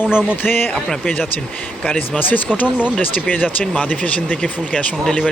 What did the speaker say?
ওনার মধ্যে আপনারা পেয়ে যাচ্ছেন charisma Swiss cotton loan ড্রেসটি পেয়ে যাচ্ছেন মাদি ফ্যাশন থেকে full cash on delivery.